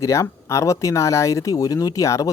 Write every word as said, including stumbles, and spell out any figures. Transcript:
Gram അറുപത്തിനാലായിരത്തി ഒരുന്നൂറ്റി അറുപത്.